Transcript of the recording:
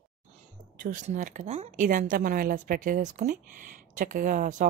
చూస్తున్నారు కదా, ఇదంతా మనం ఇలా స్ప్రెడ్ చేసేసుకుని చక్కగా.